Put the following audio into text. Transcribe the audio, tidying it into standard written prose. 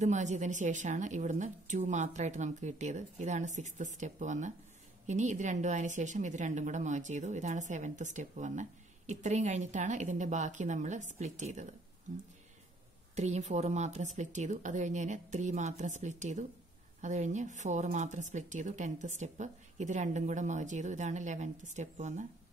ഇത് മേർജ് ചെയ്തതിന് ശേഷമാണ് ഇവിടുന്ന് 2 മാത്രമായിട്ട് നമുക്ക് കിട്ടിയത്. ഇതാണ് സിക്സ്ത് സ്റ്റെപ്പ് വന്ന്. ഇനി ഇത് രണ്ടും ആയതിനു ശേഷം ഇത് രണ്ടും കൂടെ മേർജ് ചെയ്തു. ഇതാണ് സെവൻത്ത് സ്റ്റെപ്പ് വന്ന്. ഇത്രയും കഴിഞ്ഞിട്ടാണ് ഇതിന്റെ ബാക്കി നമ്മൾ സ്പ്ലിറ്റ് ചെയ്തത്. 3ഉം 4ഉം മാത്രം സ്പ്ലിറ്റ് ചെയ്തു. അത് കഴിഞ്ഞ് അതിന് 3 മാത്രം സ്പ്ലിറ്റ് ചെയ്തു. അത് കഴിഞ്ഞ് 4 മാത്രം സ്പ്ലിറ്റ് ചെയ്തു, 10th step. ഇത് രണ്ടും കൂടെ മേർജ് ചെയ്തു. ഇതാണ് 11th step വന്ന്.